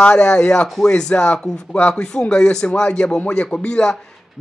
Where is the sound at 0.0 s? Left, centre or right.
Centre.